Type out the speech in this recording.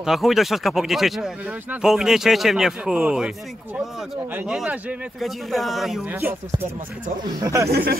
Na chuj do środka pognieciecie. Pognieciecie mnie w chuj. Ale nie na ziemię, tylko tutaj po prostu, nie? Co?